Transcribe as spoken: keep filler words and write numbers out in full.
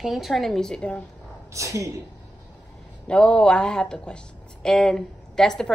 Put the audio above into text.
Can you turn the music down? Cheated. No, I have the questions. And that's the first.